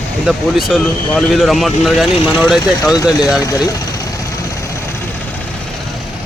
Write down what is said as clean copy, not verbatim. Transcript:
ఇంత పోలీసు వాళ్ళు వాళ్ళు వీళ్ళు రమ్మంటున్నారు కానీ మనోడైతే కదులుతలేదు దగ్గర.